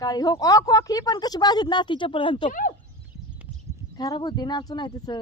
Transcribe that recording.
काळी हो. ओख ओख, ही पण कशी भाजीत नाचती चप्पल घालतो. खराब होती, नाचू नाही तसं.